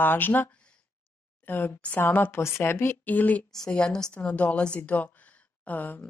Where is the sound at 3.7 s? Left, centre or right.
Centre.